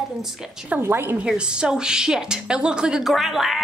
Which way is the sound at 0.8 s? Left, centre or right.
Right.